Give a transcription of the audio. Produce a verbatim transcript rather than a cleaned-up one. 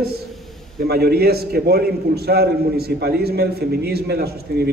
De majories que vol impulsar el municipalisme, el feminisme, la sostenibilitat.